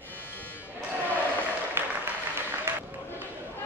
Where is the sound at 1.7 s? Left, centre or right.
Right.